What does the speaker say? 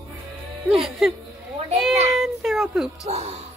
And they're all pooped.